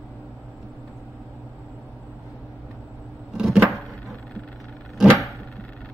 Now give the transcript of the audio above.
(no speech)